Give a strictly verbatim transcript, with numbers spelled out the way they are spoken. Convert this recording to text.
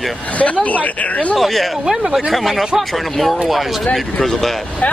They look like, they look like Oh yeah, they were women, but they look like they're coming up and trying to truckers, you know, moralize to me because of that.